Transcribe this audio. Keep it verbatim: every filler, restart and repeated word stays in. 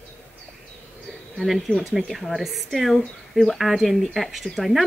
And then if you want to make it harder still, we will add in the extra dynamic.